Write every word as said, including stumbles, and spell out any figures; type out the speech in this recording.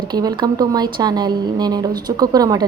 Welcome to my channel. నేను ఈరోజు చుక్కకూర మటన్.